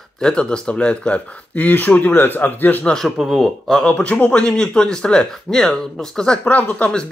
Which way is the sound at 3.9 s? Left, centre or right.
Centre.